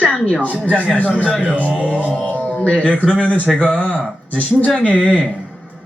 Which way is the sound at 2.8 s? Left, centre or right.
Left.